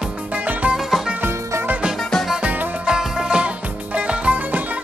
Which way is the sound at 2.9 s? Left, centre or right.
Right.